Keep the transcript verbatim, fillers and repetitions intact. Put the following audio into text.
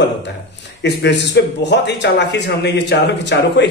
होता है। इस बेसिस पे बहुत ही चालाकी से हमने ये चारों के चारों को।